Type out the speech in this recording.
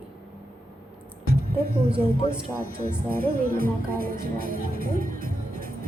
అయితే పూజ అయితే స్టార్ట్ చేశారు. వీళ్ళు మా కాలేజీ వాళ్ళండి.